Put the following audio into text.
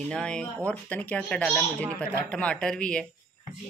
है और पता नहीं क्या क्या डाला, मुझे नहीं पता। टमाटर भी है।